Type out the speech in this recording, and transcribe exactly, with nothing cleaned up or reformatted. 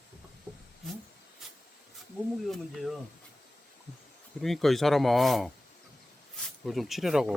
응? 몸무게가 문제요. 그러니까 이 사람아, 이거 좀 치레라고.